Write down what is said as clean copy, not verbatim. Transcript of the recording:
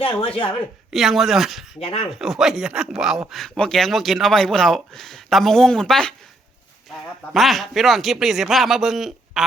หัวเชื่อมัน อิหยังวะเจ้า อย่านั่ง โอ้ยอย่านั่งบ่เอาบ่แกงบ่กินเอาไว้ผู้เฒ่าตำบักหุ่งหมุนไป ไปครับ มาพี่น้องคลิปนี้สิพามาเบิ่ง